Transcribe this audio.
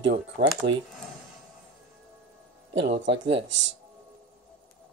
Do it correctly, it'll look like this.